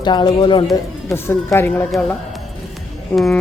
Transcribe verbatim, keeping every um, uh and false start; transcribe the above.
Stall പോലെ ഉണ്ട്, ഡ്രസ്സും കാര്യങ്ങളൊക്കെ ഉള്ള. ഉം.